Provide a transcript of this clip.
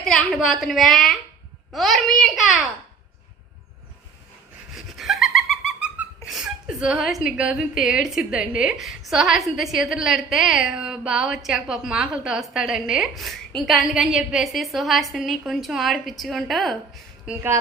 లేకుండా పోతున్నావే నోరు మీ ఇంకా. సుహాస్ని గదుంతే ఏడ్చిద్దండి. సుహాస్నితో చేతులు ఆడితే బావ వచ్చాక పాపం ఆకలితో వస్తాడండి. ఇంకా అందుకని చెప్పేసి సుహాస్ని కొంచెం ఆడిపించుకుంటూ ఇంకా.